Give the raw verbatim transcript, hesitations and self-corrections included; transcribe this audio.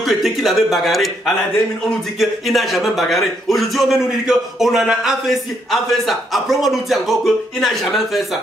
Qu'il avait bagarré à la dernière minute, on nous dit qu'il n'a jamais bagarré. Aujourd'hui, on vient nous dire qu'on en a fait ci, a fait ça. Après, on nous dit encore qu'il n'a jamais fait ça.